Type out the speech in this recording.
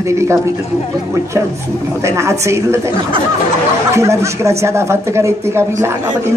Teneva 'e capille lunghe, ll'uocchie azzurre, mo tene 'a zella, tene. Chella disgraziata ha fatto cadé 'e capille 'a capa,